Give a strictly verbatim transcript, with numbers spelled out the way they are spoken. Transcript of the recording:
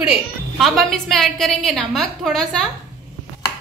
अब हम इसमें ऐड करेंगे नमक थोड़ा सा।